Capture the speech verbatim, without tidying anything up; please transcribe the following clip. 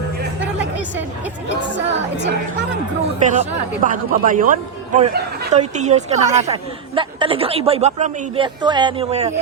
Pero like I said, it's it's uh, it's a parang growth Pero siya, di ba? Bago pa ba yun? For thirty years ka na nga sa... Na, talagang iba-iba from A B S to anywhere.